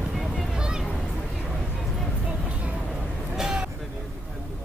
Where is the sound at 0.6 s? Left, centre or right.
Centre.